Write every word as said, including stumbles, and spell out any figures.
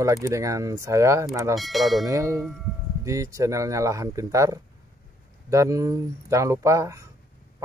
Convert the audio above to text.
Lagi dengan saya Nanang Stradonil di channelnya Lahan Pintar. Dan jangan lupa.